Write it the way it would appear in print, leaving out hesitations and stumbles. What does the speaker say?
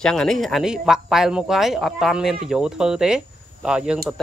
ចឹងអានេះបាក់ប៉ែលមុខហើយអត់តាន់មានប្រយោធ្វើទេដល់យើងទៅ។